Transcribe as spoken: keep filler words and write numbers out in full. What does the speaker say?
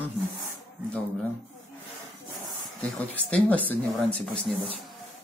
Добре. Ти хоч встигла сьогодні вранці поснідати?